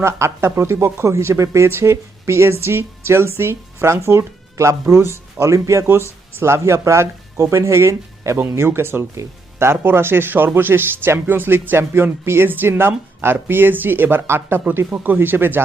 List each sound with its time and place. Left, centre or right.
0.0 s speech: right